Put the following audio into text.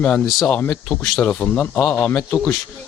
Mühendisi Ahmet Tokuş tarafından. Aa, Ahmet Tokuş.